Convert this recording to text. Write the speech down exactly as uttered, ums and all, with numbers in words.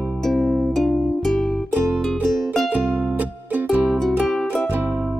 (no speech)